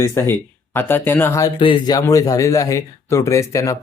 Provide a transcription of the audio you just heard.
आहे. आता त्यांना हा स्ट्रेस ज्यामुळे झालेला आहे तो स्ट्रेस त्यांना.